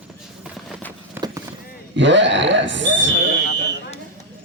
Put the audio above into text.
Yes.